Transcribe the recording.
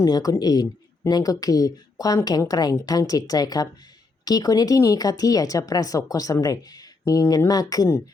เหนือคนอื่น นั่นก็คือความแข็งแกร่งทางจิตใจครับ กี่คนในที่นี้ครับที่อยากจะประสบความสำเร็จ มีเงินมากขึ้น